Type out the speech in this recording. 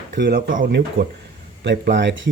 คือเราก็เอานิ้วกดปลายๆที่